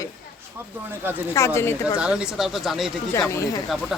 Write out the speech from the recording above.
সব ধরনের কাজে নিতে পারবেন। যারা নিচ্ছে তারা তো জানে এটা কি কাপড়, এটা কাপড়টা।